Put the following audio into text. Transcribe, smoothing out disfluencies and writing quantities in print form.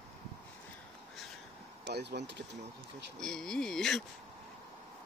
Guys went to get the milk, unfortunately. Eee.